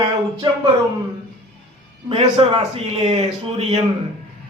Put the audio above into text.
உச்சம்பெறும் மேச ராசியிலே சூரியன்.